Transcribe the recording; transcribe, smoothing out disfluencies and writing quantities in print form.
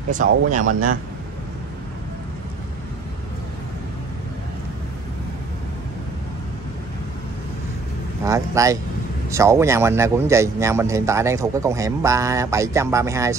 Cái sổ của nhà mình ha. Đó, đây sổ của nhà mình nè của anh chị. Nhà mình hiện tại đang thuộc cái con hẻm 732.